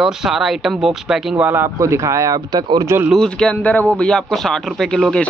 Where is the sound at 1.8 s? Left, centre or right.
Right.